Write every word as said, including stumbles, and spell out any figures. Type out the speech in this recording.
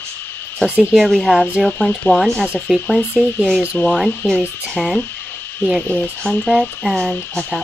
So see here we have zero point one as a frequency, here is one, here is ten, here is hundred and a thousand.